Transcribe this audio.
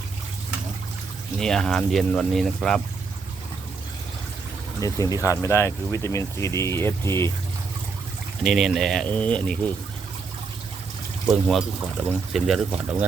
นี่อาหารเย็นวันนี้นะครับ นี่สิ่งที่ขาดไม่ได้คือวิตามิน C D E F G อันนี้เนียนแอร์เอออันนี้คือ เบิ้งหัวคือขอดเอาเบิ้งเส้นเลือดคือขอดเอาเบิ้ง